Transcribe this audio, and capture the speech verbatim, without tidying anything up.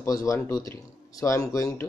Suppose one, two, three. So I am going to.